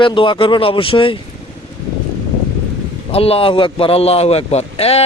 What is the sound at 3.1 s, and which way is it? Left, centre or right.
Speech, left.